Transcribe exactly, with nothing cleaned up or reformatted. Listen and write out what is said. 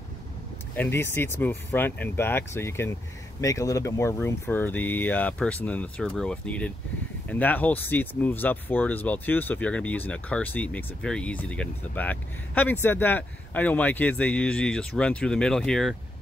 And these seats move front and back, so you can make a little bit more room for the uh, person in the third row if needed. And that whole seat moves up forward as well too, so if you're gonna be using a car seat, it makes it very easy to get into the back. Having said that, I know my kids, they usually just run through the middle here.